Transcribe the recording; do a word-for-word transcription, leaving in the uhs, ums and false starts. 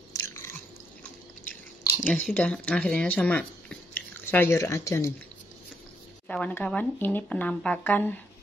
Ya sudah, akhirnya sama sayur aja nih. Kawan-kawan, ini penampakan.